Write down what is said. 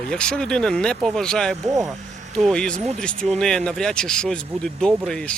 Якщо людина не поважає Бога, то і з мудрістю у неї навряд чи щось буде добре і.